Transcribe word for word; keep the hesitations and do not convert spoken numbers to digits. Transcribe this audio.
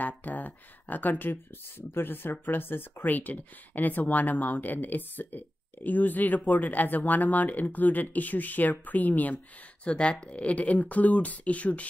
That uh, uh, contributory surplus is created, and it's a one amount, and it's usually reported as a one amount included issue share premium, so that it includes issued.